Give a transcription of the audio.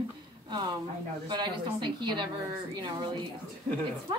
I know, there's But I just don't think he had ever, you know, really. It's funny.